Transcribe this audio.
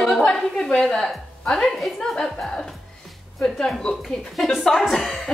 You look like you could wear that. I don't, it's not that bad. But don't look, keep it. Besides.